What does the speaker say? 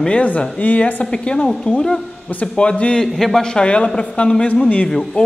Mesa e essa pequena altura você pode rebaixar ela para ficar no mesmo nível.